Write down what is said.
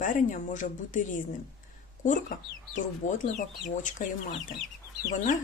Оперення може бути різним. Курка – турботлива, квочка і мати. Вона.